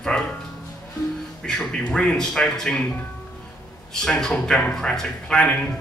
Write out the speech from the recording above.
Vote. We should be reinstating central democratic planning.